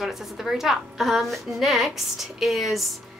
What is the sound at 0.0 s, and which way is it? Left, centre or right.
Speech, centre.